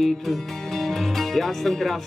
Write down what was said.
Já jsem krásný.